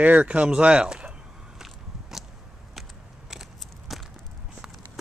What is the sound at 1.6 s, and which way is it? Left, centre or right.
Biting, centre.